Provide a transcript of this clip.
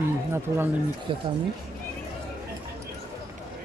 Naturalnymi kwiatami.